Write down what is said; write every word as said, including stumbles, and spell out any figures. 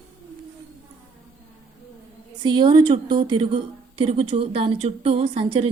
సీయోను చుట్టూ తిరుగు తిరుగుచు దాని చుట్టూ సంచరించు.